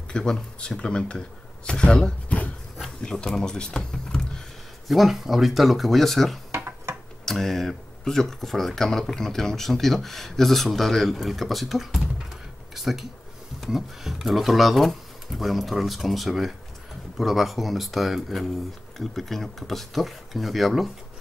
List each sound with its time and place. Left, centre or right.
0.1 s speech: centre
4.8 s speech: centre
6.5 s a sound: right
7.2 s speech: centre